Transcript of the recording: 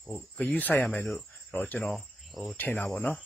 ဂရုစိုက်ရမယ်လို့တော့ ကျွန်တော် ထင်တာပေါ့နော်။